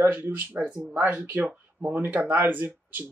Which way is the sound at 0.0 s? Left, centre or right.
Right.